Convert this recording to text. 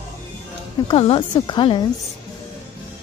They've got lots of colours.